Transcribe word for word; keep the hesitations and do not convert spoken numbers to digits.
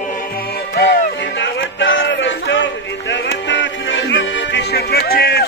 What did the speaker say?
Виновата во всем, виновата кругом, еще хочешь.